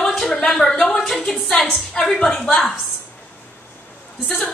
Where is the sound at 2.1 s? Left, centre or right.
Centre.